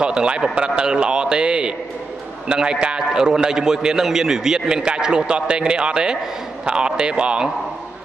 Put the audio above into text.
ទាំងឡាយប្រព្រឹត្តទៅល្អទេនឹងហើយការរស់នៅជាមួយគ្នានឹងមានវិវាទមានការឆ្លោះទាស់ទែងគ្នាអត់ទេថាអត់ទេព្រះអង្គ។